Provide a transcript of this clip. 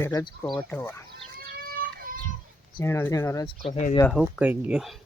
રજકો વટવા ઝીણો ઝીણો રજકો હે, જો હુકાઈ ગયો.